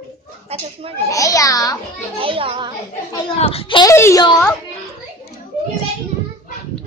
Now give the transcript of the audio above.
That's this morning. Hey y'all. Hey y'all. Hey y'all. Hey y'all.